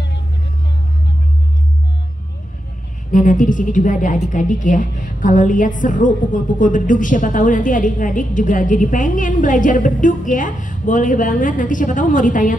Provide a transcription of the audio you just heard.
Nah, nanti di sini juga ada adik-adik ya. Kalau lihat seru pukul-pukul beduk, siapa tahu nanti adik-adik juga jadi pengen belajar beduk ya. Boleh banget, nanti siapa tahu mau ditanya.